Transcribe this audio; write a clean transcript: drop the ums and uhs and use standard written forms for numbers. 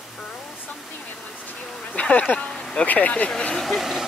Earl something, the other one's Teal Reservoir College. Okay.